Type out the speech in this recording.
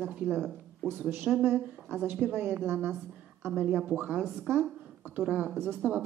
Za chwilę usłyszymy, a zaśpiewa je dla nas Amelia Puchalska, która została